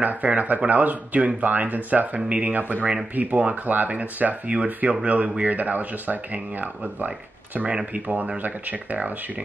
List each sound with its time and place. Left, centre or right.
0.0 s speech: right